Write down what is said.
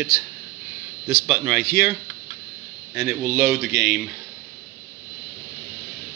Hit this button right here, and it will load the game.